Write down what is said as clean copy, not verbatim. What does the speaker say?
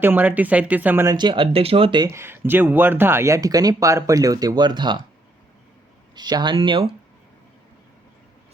ते मराठी साहित्य संमेलनाचे अध्यक्ष होते, जे वर्धा या ठिकाणी पार पडले होते. वर्धा 96.